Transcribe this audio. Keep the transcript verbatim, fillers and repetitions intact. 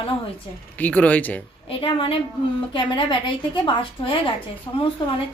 হয়েছে। কি করে হয়েছে? এটা মানে ক্যামেরা ব্যাটারি থেকে বাস্ট হয়ে গেছে সমস্ত মানে।